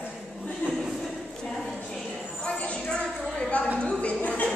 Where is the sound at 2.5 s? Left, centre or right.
Left.